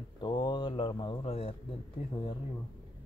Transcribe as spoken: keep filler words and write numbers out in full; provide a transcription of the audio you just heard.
Toda la armadura de, del piso de arriba.